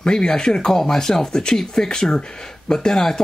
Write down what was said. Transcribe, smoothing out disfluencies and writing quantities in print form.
Maybe I should have called myself the Cheap Fixer, but then I thought